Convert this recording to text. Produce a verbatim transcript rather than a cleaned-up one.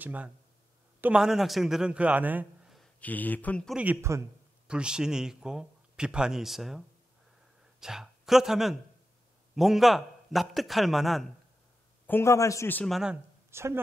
지만 또 많은 학생들은 그 안에 깊은 뿌리 깊은 불신이 있고 비판이 있어요. 자, 그렇다면 뭔가 납득할 만한, 공감할 수 있을 만한 설명.